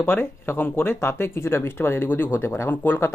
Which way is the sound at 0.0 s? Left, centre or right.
Left.